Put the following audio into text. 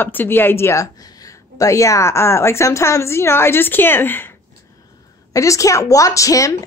Up to the idea. But yeah, like sometimes, you know, I just can't watch him.